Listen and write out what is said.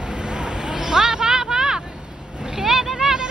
พอพอพอ โอเคได้แล้วได้